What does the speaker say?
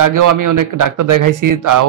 আগেও আমি অনেক ডাক্তার দেখাইছি, তাও।